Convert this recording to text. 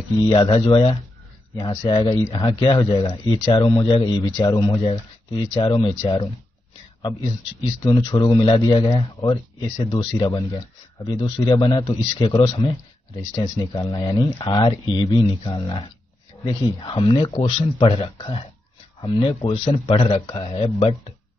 कि ये आधा जो आया यहाँ से आएगा, यहाँ क्या हो जाएगा, ये 4 ओम हो जाएगा, ये भी 4 ओम हो जाएगा, तो ये 4 ओम, ये 4 ओम। अब इस दोनों छोरों को मिला दिया गया और ऐसे दो सिरा बन गया। अब ये दो सिरा बना तो इसके क्रॉस हमें रेजिस्टेंस निकालना है, यानी RAB निकालना है। देखिए हमने क्वेश्चन पढ़ रखा है, हमने क्वेश्चन पढ़ रखा है, बट।